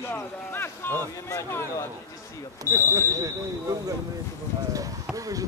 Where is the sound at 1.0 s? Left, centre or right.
Left.